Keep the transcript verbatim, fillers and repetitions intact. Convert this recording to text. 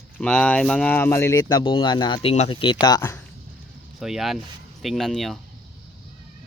May mga maliliit na bunga na ating makikita. So yan, tingnan nyo.